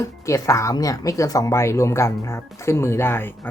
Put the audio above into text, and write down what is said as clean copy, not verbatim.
เกรด3เนี่ยไม่เกิน 2 ใบรวมกันนะครับ ขึ้นมือได้